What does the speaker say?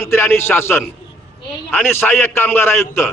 आणि शासन आणि सहाय्यक कामगार आयुक्त.